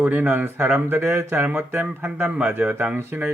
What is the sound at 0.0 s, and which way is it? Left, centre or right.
Speech, right.